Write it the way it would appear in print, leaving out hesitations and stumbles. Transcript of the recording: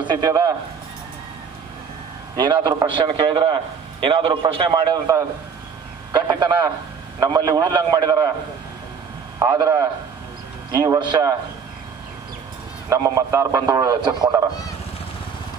ಪರಿಸ್ಥಿತಿ ಅದ. ಏನಾದ್ರೂ ಪ್ರಶ್ನೆ ಕೇಳಿದ್ರ, ಏನಾದ್ರೂ ಪ್ರಶ್ನೆ ಮಾಡಿದಂತ ಗಟ್ಟಿತನ ನಮ್ಮಲ್ಲಿ ಉಳಿಲಂಗ್ ಮಾಡಿದಾರ. ಆದ್ರ ಈ ವರ್ಷ ನಮ್ಮ ಮತದಾರ ಬಂಧುಗಳು ಎಚ್ಚೆತ್ಕೊಂಡಾರ.